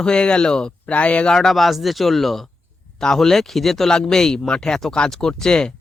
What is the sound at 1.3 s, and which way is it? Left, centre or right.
Speech, centre.